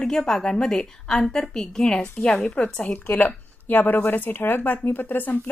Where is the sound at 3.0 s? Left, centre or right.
Left.